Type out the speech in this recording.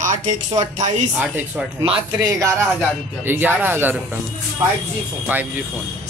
8 128। 8 128। मात्र 11,000 रुपया। 11,000 रुपये में। 5G phone. 5G phone.